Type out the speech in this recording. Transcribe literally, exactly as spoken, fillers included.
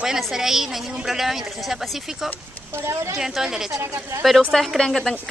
Pueden estar ahí, no hay ningún problema mientras que sea pacífico, tienen todo el derecho. Pero ¿ustedes creen que, ten-